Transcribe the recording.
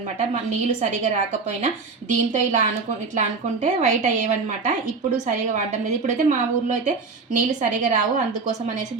అనమాట. నీళ్ళు సరిగా రాకపోయినా దీంతో ఇట్లా అనుకుంటే వైట్ అయ్యేవన్నమాట. ఇప్పుడు సరిగా వాడడం లేదు. ఇప్పుడైతే మా ఊర్లో అయితే నీళ్ళు సరిగా రావు, అందుకోసం అనేసి.